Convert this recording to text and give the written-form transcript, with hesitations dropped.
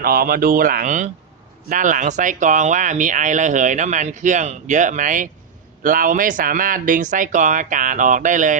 ออกมาดูหลัง ด้านหลังไส้กรองว่ามีไอระเหยน้ำมันเครื่องเยอะไหม เราไม่สามารถดึงไส้กรองอากาศออกได้เลย